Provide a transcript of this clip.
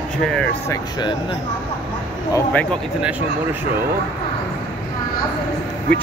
Chair section of Bangkok International Motorshow, which